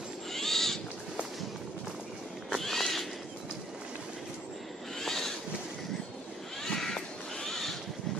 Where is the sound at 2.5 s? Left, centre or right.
Centre.